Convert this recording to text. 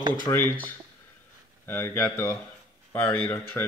Local trades. I got the Fireeater